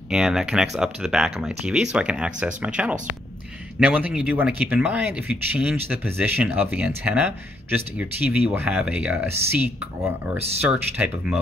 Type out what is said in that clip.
And that connects up to the back of my TV so I can access my channels. Now, one thing you do want to keep in mind, if you change the position of the antenna, just your TV will have a seek or a search type of mode.